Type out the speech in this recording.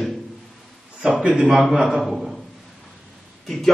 सबके दिमाग में आता होगा कि क्या।